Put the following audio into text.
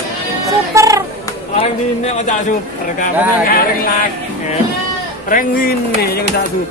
Super. Orèng binè' ngoca' super, kan? Orèng lakè'. Orèng binè' yang ngoca' super.